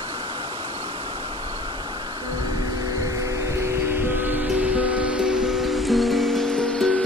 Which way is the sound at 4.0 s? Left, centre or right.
Right.